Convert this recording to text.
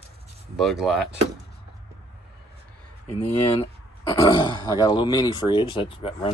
Buglight. And then I got a little mini fridge that runs